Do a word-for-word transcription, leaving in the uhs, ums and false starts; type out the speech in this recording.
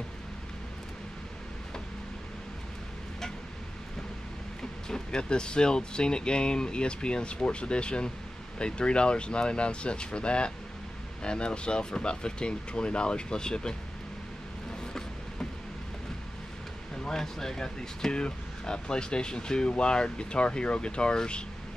I got this sealed Scenic Game E S P N Sports Edition. Paid three dollars and ninety-nine cents for that, and that'll sell for about fifteen to twenty dollars plus shipping. And lastly, I got these two, uh, PlayStation two wired Guitar Hero guitars.